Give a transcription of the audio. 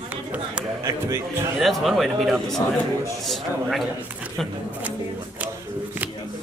Activate. Yeah, that's one way to beat out the slime. Strike it.